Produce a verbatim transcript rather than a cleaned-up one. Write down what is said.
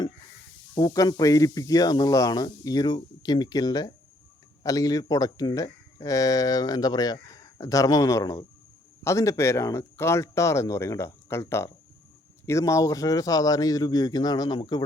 പൂക്കാൻ പ്രേരിപ്പിക്കുക എന്നുള്ളതാണ് ഈ ഒരു കെമിക്കലിന്റെ അല്ലെങ്കിൽ ഈ പ്രൊഡക്റ്റിന്റെ എന്താ പറയുക ധർമ്മമെന്ന് പറയുന്നത്. അതിന്റെ പേരാണ് കാൾട്ടാർ എന്ന് പറയും കേട്ടോ, കൾട്ടാർ. ഇത് മാവ് കർഷകർ സാധാരണ ഇതിൽ ഉപയോഗിക്കുന്നതാണ്. നമുക്ക്.